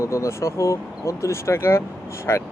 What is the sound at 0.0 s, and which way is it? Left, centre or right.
Speech, left.